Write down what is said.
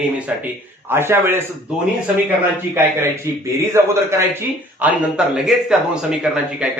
नेहमीसाठी. अशा वेळेस दोन्ही समीकरणांची काय करायची? बेरीज अगोदर करायची आणि नंतर लगेच त्या दोन समीकरणांची काय?